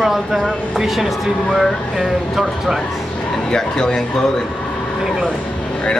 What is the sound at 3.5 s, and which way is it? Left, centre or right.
Speech, centre.